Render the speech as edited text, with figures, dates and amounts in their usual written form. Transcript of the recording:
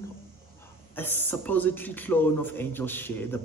A supposedly clone of Angel Share, the